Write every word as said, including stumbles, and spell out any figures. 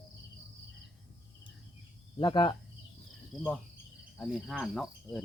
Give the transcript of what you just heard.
แล้วก็ เห็นบ่ อันนี้ห่านเนาะเอิ้น